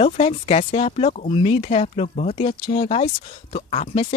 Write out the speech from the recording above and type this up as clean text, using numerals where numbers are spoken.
Hello friends, कैसे हैं आप लोग? उम्मीद है आप लोग बहुत ही अच्छे हैं गाइस। तो आप में से